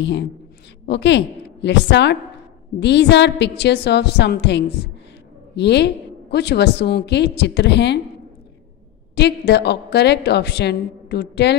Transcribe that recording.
हैं। Okay, let's start. These are pictures of some things. ये कुछ वस्तुओं के चित्र हैं। Tick the correct option to tell.